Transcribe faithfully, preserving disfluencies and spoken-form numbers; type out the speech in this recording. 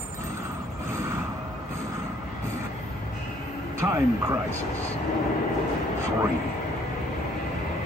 Time Crisis three.